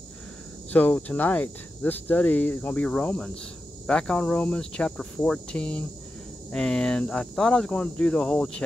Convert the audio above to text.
So tonight, this study is going to be Romans. Back on Romans chapter 14, and I thought I was going to do the whole